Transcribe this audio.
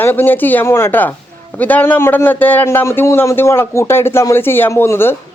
ഞാനിപ്പോൾ ഞാൻ ചെയ്യാൻ പോണ കേട്ടോ. അപ്പോൾ ഇതാണ് നമ്മുടെ ഇന്നത്തെ രണ്ടാമത്തെ മൂന്നാമത്തെ വളക്കൂട്ടായിട്ട് നമ്മൾ ചെയ്യാൻ പോകുന്നത്.